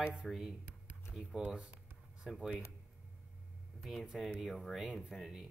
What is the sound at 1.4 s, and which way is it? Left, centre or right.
Speech, right.